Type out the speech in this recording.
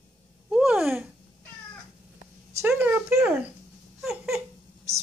What? Sugar up here. Hey, hey.